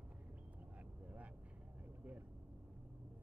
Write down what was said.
At the rock right there.